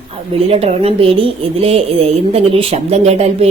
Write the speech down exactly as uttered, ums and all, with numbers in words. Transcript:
വെളിയിലോട്ട് ഇറങ്ങാൻ പേടി, ഇതിലെ എന്തെങ്കിലും ഒരു ശബ്ദം കേട്ടാൽ പേടി.